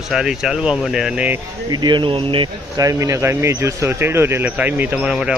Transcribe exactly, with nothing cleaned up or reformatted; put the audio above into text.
સારી ચાલવા માંડે અને વિડીયોનું અમને કાયમીને કાયમી જુસ્સો ચડ્યો છે, એટલે કાયમી તમારા માટે.